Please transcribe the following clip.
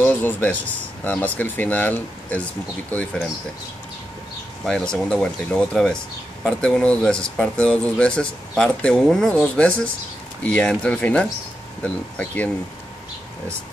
2 dos veces. Nada más que el final es un poquito diferente. Vaya, la segunda vuelta y luego otra vez. Parte 1 dos veces, parte 2 dos veces, parte 1 dos veces y ya entra el final. Aquí en.